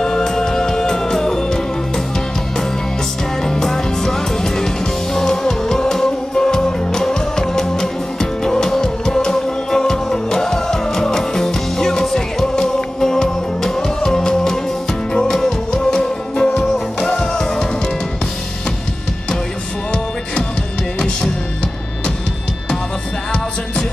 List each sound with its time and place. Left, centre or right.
0.0 s music: centre
3.4 s music: centre